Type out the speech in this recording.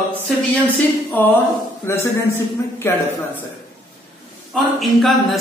Citizenship और रेसिडेंटशिप में क्या डिफरेंस है और इनका।